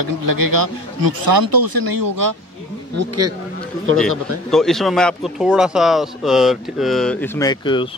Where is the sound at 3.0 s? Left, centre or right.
Right.